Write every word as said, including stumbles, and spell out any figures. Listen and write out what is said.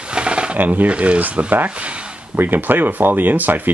And here is the back, where you can play with all the inside features.